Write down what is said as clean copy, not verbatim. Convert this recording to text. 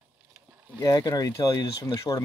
Yeah, I can already tell you just from the short